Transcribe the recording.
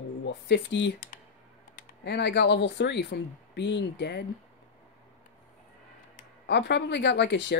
50. And I got level 3 from being dead. I probably got like a share.